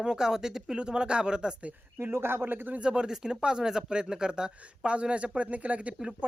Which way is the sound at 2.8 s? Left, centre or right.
Right.